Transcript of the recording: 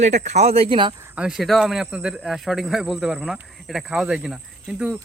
এটা খাওয়া যায় কিনা আমি সেটাও আপনাদের সঠিকভাবে বলতে পারবো না, এটা খাওয়া যায় কিনা। কিন্তু।